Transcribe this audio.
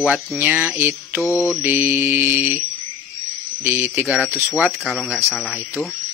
Wattnya itu di 300 watt kalau nggak salah itu.